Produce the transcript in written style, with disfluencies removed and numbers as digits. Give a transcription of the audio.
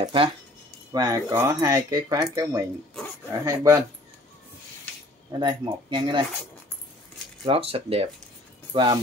Đẹp ha. Và có hai cái khóa kéo miệng ở hai bên. Ở đây một ngăn ở đây, lót sạch đẹp. Và.